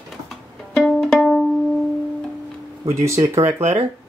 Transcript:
We do see the correct letter.